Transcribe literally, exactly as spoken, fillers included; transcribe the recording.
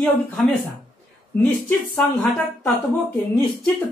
यौगिक हमेशा निश्चित संघटक तत्वों के निश्चित।